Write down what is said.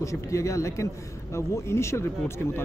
को शिफ्ट किया गया, लेकिन वो इनिशियल रिपोर्ट्स के मुताबिक।